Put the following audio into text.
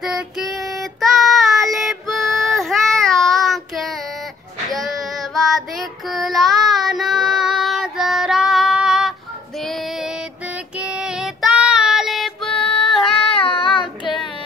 की तालिब है आंखें, जलवा दिखलाना जरा। दीद की तालिब है आंखें।